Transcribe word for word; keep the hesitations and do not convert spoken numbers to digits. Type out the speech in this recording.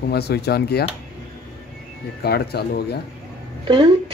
तो मैं switch on किया, ये कार्ड चालू हो गया।